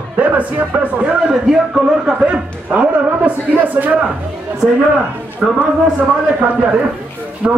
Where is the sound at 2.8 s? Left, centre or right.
Right.